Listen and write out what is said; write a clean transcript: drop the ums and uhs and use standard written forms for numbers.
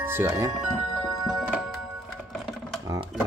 Sửa nhé. Đó.